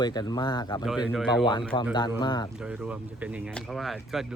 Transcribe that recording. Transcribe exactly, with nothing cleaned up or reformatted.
กันมากอะมันเป็นเบาหวานความดันมาก โดยรวมจะเป็นอย่างนั้น เพราะว่าก็